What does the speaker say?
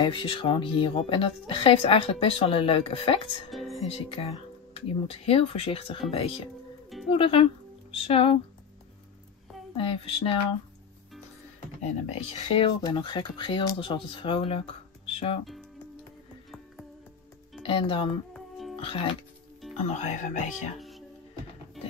Eventjes gewoon hierop. En dat geeft eigenlijk best wel een leuk effect. Dus je moet heel voorzichtig een beetje poederen. Zo. Even snel. En een beetje geel. Ik ben ook gek op geel. Dat is altijd vrolijk. Zo. En dan ga ik nog even een beetje de